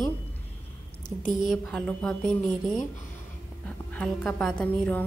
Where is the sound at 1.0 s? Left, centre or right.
Left.